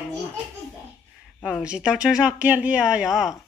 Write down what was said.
Ờ, chỉ tao cho ra kia đi à nhở.